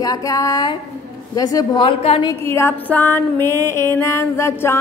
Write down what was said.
क्या क्या है? जैसे volcanic eruption may enhance the.